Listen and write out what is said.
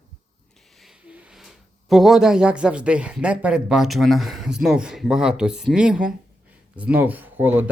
Погода, як завжди, непередбачувана. Знов багато снігу, знов холода.